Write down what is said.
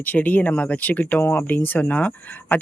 செடியை நம்ம வச்சுக்கிட்டோம் அப்படின்னு சொன்னால் அது.